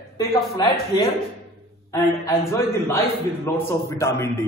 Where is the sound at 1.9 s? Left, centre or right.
Centre.